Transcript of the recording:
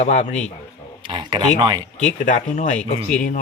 ว่ามันนี่ กระดาษน้อย จิกกระดาษน้อยๆ ก็ปี้น้